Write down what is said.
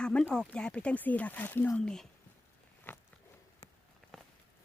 มันออกยายไปจั่งซี้ล่ะค่ะพี่น้องนี่